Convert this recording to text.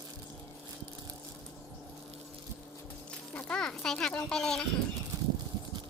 แล้วก็ใส่ผักลงไปเลยนะคะ